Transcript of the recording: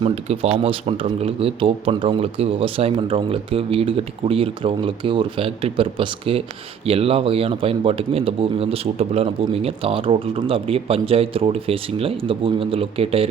Farm house பண்ணுறவங்களுக்கு, தோப்பு பண்ணுறவங்களுக்கு, விவசாயம் பண்ணுறவங்களுக்கு, வீடு கட்டி குடியிருக்கிறவங்களுக்கு, ஒரு ஃபேக்ட்ரி பர்பஸ்க்கு, எல்லா வகையான பயன்பாட்டுக்குமே இந்த பூமி வந்து சூட்டபுளான பூமிங்க. தார் ரோட்டிலிருந்து அப்படியே பஞ்சாயத்து ரோடு ஃபேஸிங்கில் இந்த பூமி வந்து லொக்கேட் ஆயிருக்கு.